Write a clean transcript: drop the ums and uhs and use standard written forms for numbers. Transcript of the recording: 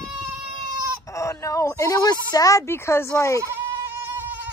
Oh no. And it was sad because like,